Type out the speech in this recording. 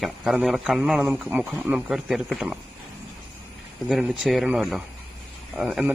കാരണം നിങ്ങളുടെ കണ്ണാണ് നമുക്ക് മുഖം നമുക്ക് കൃത്യമായിട്ട് കിട്ടണം. ഇത് രണ്ടും ചേരണമല്ലോ.